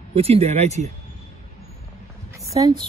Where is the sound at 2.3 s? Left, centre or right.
Centre.